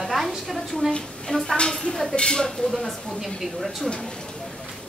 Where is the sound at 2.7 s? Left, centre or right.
Centre.